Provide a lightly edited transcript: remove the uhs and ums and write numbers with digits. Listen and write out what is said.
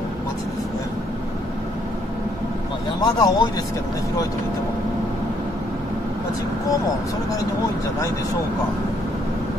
町ですね。まあ、山が多いですけどね、広いと言っても。まあ、人口もそれなりに多いんじゃないでしょうか。